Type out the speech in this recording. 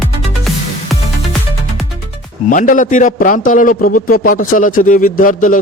మండల తీర ప్రాంతాలలో ప్రభుత్వ పాఠశాల చదివే విద్యార్థుల